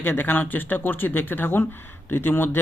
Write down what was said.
দেখানোর চেষ্টা করছি, দেখতে থাকুন। তো ইতিমধ্যে।